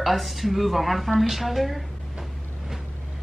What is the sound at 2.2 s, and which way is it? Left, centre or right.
Vehicle, centre.